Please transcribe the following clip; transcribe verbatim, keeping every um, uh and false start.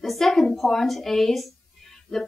The second point is the